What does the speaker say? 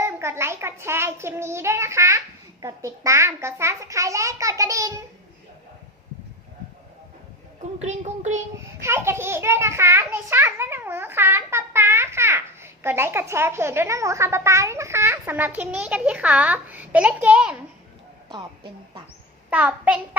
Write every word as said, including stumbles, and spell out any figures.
มกดไลค์กดแชร์คลิปนี้ด้วยนะคะ กดติดตามกด subscribe และกดกระดิ่ง กุ้งกริ้งกุ้งกริ้ง ให้กะทิด้วยนะคะ ในช่องและน้ำหมูคอนป๊าป๊าค่ะ กดไลค์กดแชร์เพจด้วยน้ำหมูคอนป๊าป๊าด้วยนะคะสำหรับคลิปนี้กะทิขอไปเล่นเกม ตอบเป็นตับ ตอบเป็น